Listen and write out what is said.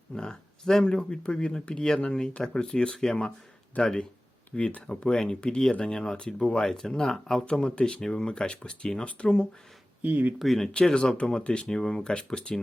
На землю, відповідно, під'єднаний, так працює схема. Далі від ОПН під'єднання у нас відбувається на автоматичний вимикач постійного струму. І, відповідно, через автоматичний вимикач постійного